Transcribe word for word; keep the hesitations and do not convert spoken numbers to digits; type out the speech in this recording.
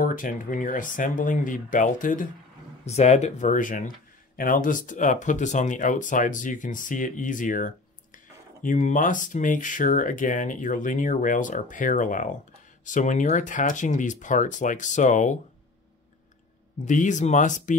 Important when you're assembling the belted Z version, and I'll just uh, put this on the outside so you can see it easier. You must make sure, again, your linear rails are parallel. So when you're attaching these parts like so, these must be